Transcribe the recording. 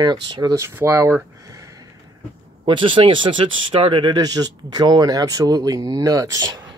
Or this flower. Which this thing is, since it started, it is just going absolutely nuts.